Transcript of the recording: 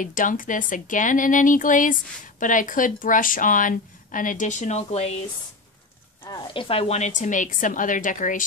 Dunk this again in any glaze, but I could brush on an additional glaze if I wanted to make some other decoration.